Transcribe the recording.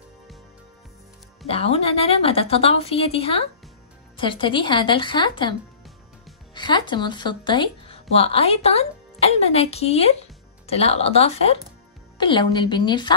دعونا نرى ماذا تضع في يدها. ترتدي هذا الخاتم، خاتم فضي، وأيضا المناكير طلاء الأظافر باللون البني الفاتح.